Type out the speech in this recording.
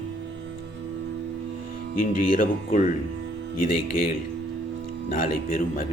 இன்று இரவுக்குள் இதை கேள், நாளை பெரும் மகிழ்ச்சி.